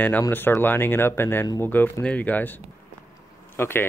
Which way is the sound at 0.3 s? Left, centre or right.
Left.